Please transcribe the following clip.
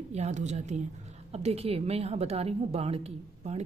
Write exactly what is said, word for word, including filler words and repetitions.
याद हो जाती हैं। अब देखिए, मैं यहाँ बता रही हूँ बाण की। बाण।